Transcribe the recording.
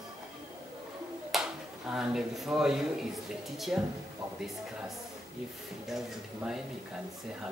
And before you is the teacher of this class. If he doesn't mind, he can say hello.